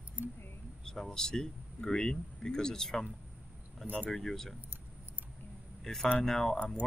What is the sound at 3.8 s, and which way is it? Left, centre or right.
Speech, right.